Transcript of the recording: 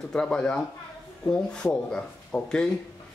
Trabalhar com folga, ok?